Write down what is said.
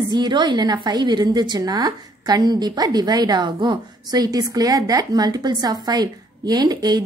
0 இல்லைனா 5 இருந்துச்சுன்னா கண்டிப்பாக டிவைட் ஆகும். So it is clear that multiples of 5 end.